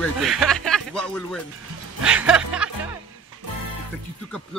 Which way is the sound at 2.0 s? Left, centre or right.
Centre.